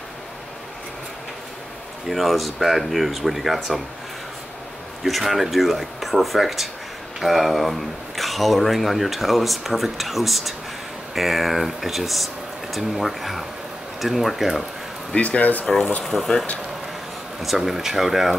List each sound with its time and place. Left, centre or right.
2.0 s speech: centre
5.0 s speech: centre
15.1 s speech: left
16.0 s speech: centre
17.4 s speech: centre